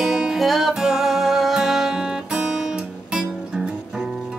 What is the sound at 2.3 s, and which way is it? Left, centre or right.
Guitar, centre.